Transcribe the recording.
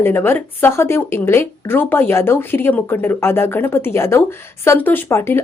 ಅಲೆನವರ್, ಸಹದೇವ್ ಇಂಗ್ಲೆ, ರೂಪಾ ಯಾದವ್, ಹಿರಿಯ ಮುಖಂಡರು ಆದ ಗಣಪತಿ ಯಾದವ್, ಸಂತೋಷ್ ಪಾಟೀಲ್.